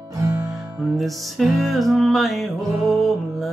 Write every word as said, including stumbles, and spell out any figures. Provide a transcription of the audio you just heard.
This is my home.